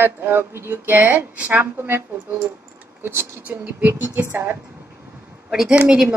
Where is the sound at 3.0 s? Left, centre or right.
Right.